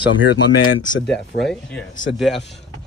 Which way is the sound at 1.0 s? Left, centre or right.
Centre.